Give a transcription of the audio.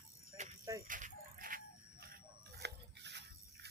Tay, tay.